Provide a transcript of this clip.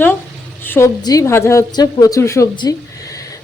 সবজি ভাজা হচ্ছে, প্রচুর সবজি।